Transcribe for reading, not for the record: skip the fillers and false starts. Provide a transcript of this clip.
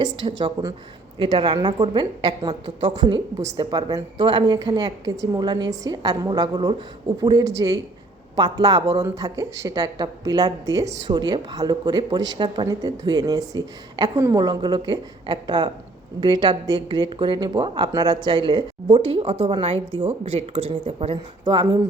যখন এটা রান্না করবেন একমাত্র তখনই বুঝতে পারবেন। তো আমি এখানে 1 কেজি মূলা নিয়েছি, আর মূলাগুলোর উপরের যেই পাতলা আবরণ থাকে সেটা একটা পিলার দিয়ে ছড়িয়ে ভালো করে পরিষ্কার পানিতে ধুয়ে নিয়েছি। এখন মূলাগুলোকে একটা গ্রেটার দিয়ে গ্রেট করে নেব। আপনারা চাইলে বটি অথবা নাইফ দিয়েও গ্রেট করে নিতে পারেন। তো আমি